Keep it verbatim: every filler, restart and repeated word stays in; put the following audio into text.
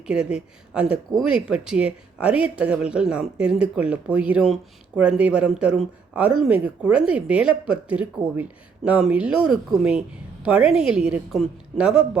இருக்கிறது. அந்த கோவிலை பற்றிய அரிய தகவல்கள் நாம் தெரிந்து கொள்ளப் போகிறோம். குழந்தை வரம் தரும் அருள்மிகு குழந்தை வேலப்பர் திருக்கோவில். நாம் எல்லோருக்குமே பழனியில் இருக்கும் நவ.